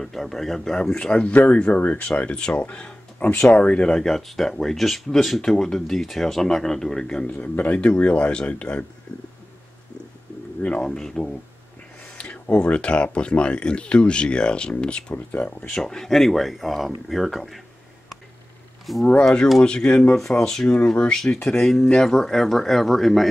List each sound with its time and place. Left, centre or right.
0.0 s speech: centre
2.6 s music: left
3.4 s speech: left
7.5 s speech: left
10.8 s speech: centre
12.2 s speech: left; by 17.6 s centre
18.9 s speech: centre
19.2 s speech: centre